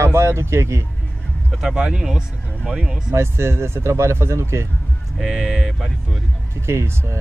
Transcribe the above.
Trabalha do que aqui? Eu trabalho em Osaka, eu moro em Osaka. Mas você trabalha fazendo o quê? É, baritore. O que é isso?